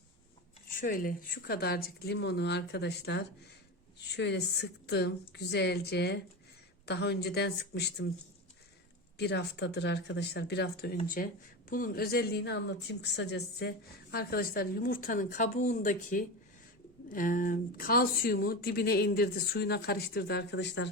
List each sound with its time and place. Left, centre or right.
0.8 s a woman's voice: left
9.1 s a woman's voice: left